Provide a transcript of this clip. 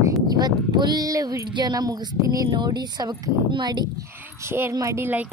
ಇವತ್ತು ಫುಲ್ ವಿಡಿಯೋನ ಮುಗಿಸ್ತೀನಿ. ನೋಡಿ, ಸಬ್ಸ್ಕ್ರೈಬ್ ಮಾಡಿ, ಶೇರ್ ಮಾಡಿ, ಲೈಕ್.